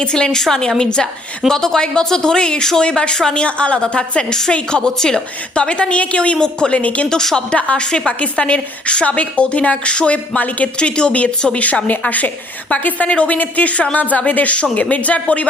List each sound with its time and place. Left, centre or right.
0.0 s a woman's voice: centre
7.1 s a woman's voice: centre; by 10.7 s left
10.8 s a woman's voice: centre